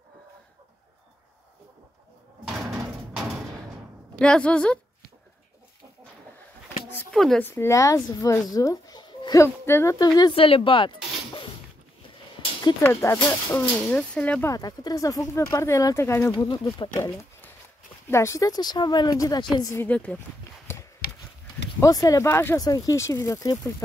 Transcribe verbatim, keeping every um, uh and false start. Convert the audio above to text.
Le-ați văzut? Spuneți, le-ați văzut? Că câteodată vine să le bat. Câteodată îmi vine să le bat. Acum trebuie să fug pe partea elaltă ca nebunul după ele. Da, și de aceea am mai lungit acest videoclip. O să le bag și o să închid și videoclipul.